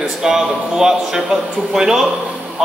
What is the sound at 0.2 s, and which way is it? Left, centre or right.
A man's voice, centre.